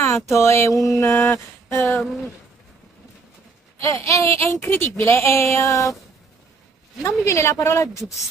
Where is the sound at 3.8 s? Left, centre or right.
Left.